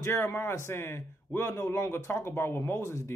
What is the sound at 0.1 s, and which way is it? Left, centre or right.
Speech, left.